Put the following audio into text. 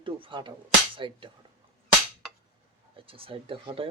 একটু ফাটাবো, সাইডটা ফাটাবো। আচ্ছা, সাইডটা ফাটাই।